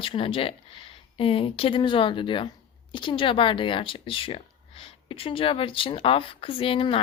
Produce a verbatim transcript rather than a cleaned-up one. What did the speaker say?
Gün önce e, kedimiz öldü diyor. İkinci haber de gerçekleşiyor. Üçüncü haber için af kız yeğenim.